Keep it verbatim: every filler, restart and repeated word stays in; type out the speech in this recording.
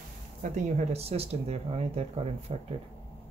I think you had a cyst in there, honey, that got infected.